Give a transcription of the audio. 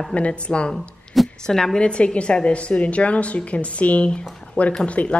Minutes long. So now I'm going to take you inside the student journal so you can see what a complete